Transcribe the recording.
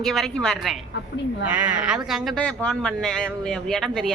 இங்கே வரைக்கும் வர்றேன். அப்படிங்களா? அதுக்கு அங்கிட்டு ஃபோன் பண்ணேன், இடம் தெரியாது.